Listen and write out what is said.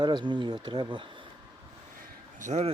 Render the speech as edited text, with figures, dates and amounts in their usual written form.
Зараз мені його треба. Зараз.